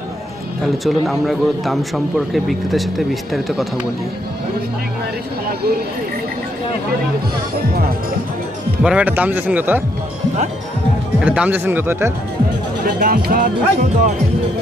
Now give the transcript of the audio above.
তাহলে চলুন আমরা গরুর দাম সম্পর্কে বিক্রেতার সাথে বিস্তারিত কথা বলি। বড় ভাই, এটার দাম চাইছেন কত? এটার দাম চাইছেন কত? এটার দাম 210।